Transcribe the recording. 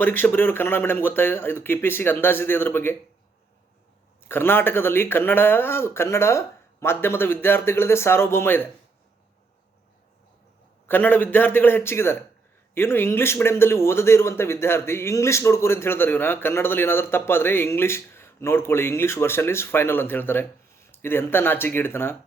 ಪರೀಕ್ಷೆ ಬರೆಯೋರು ಕನ್ನಡ ಮೀಡಿಯಂ ಗೊತ್ತಾ? ಇದು ಕೆಪಿಎಸ್ಸಿಗೆ ಅಂದಾಜಿದೆ ಅದ್ರ ಬಗ್ಗೆ. ಕರ್ನಾಟಕದಲ್ಲಿ ಕನ್ನಡ ಮಾಧ್ಯಮದ ವಿದ್ಯಾರ್ಥಿಗಳದೇ ಸಾರ್ವಭೌಮ ಇದೆ. ಕನ್ನಡ ವಿದ್ಯಾರ್ಥಿಗಳು ಹೆಚ್ಚಿಗಿದ್ದಾರೆ. ಏನು ಇಂಗ್ಲೀಷ್ ಮೀಡಿಯಮ್ದಲ್ಲಿ ಓದದೇ ಇರುವಂಥ ವಿದ್ಯಾರ್ಥಿ ಇಂಗ್ಲೀಷ್ ನೋಡ್ಕೊರಿ ಅಂತ ಹೇಳ್ತಾರೆ. ಇವರ ಕನ್ನಡದಲ್ಲಿ ಏನಾದರೂ ತಪ್ಪಾದರೆ ಇಂಗ್ಲೀಷ್ ನೋಡ್ಕೊಳ್ಳಿ, English version is final ಅಂತ ಹೇಳ್ತಾರೆ. ಇದು ಎಂಥ ನಾಚಿಕೆಗೇಡಿತನ.